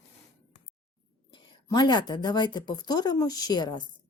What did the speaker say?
Малята, давайте повторимо ще раз.